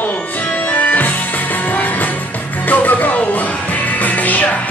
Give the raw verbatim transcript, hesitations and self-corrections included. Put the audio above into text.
Go, go, go.